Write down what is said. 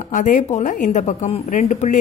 அதே போல் இந்த பக்கம் 2 புள்ளி.